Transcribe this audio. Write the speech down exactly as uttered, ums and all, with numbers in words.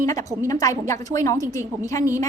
นะแต่ผมมีน้ำใจผมอยากจะช่วยน้องจริงๆผมมีแค่นี้แม่